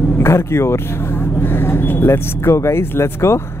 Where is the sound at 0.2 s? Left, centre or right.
Left.